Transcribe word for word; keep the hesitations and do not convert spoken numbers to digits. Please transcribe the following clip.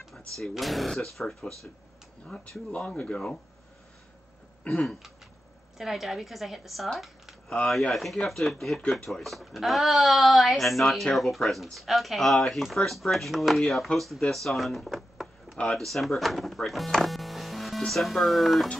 Let's see, when was this first posted? Not too long ago. Did I die because I hit the sock? Uh, yeah, I think you have to hit good toys. And not, oh, I see. and not terrible presents. Okay. Uh, he first originally uh, posted this on uh, December, right, December.